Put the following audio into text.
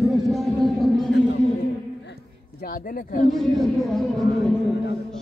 ज्यादा न खराब।